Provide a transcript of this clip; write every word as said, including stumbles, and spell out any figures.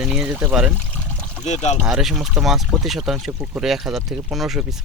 নিয়ে যেতে পারেন। আর এই সমস্ত মাছ প্রতি শতাংশ পুকুরে এক হাজার থেকে পনেরোশো পিস।